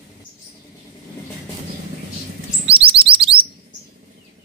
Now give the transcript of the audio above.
(no speech)